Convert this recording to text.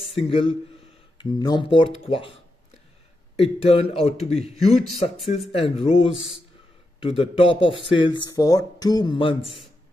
Single N'importe Quoi. It turned out to be huge success and rose to the top of sales for 2 months.